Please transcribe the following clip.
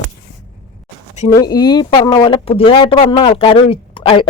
പിന്നെ ഈ പറഞ്ഞ പോലെ പുതിയതായിട്ട് വന്ന ആൾക്കാർ.